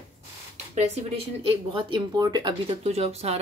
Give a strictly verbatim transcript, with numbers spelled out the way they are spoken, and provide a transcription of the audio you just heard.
Precipitation एक बहुत important, अभी तक तो जो सारा।